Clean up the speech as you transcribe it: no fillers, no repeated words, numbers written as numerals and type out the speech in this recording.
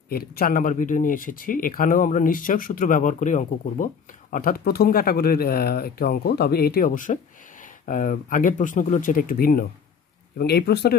এর 4 নম্বর ভিডিও নিয়ে এসেছি। এখানেও আমরা নিশ্চয়ক সূত্র ব্যবহার করে অঙ্ক করব, অর্থাৎ প্রথম ক্যাটাগরির একটি অঙ্ক, তবে এটি অবশ্যই আগের প্রশ্নগুলোর চেয়ে একটু ভিন্ন। এবং এই প্রশ্নটি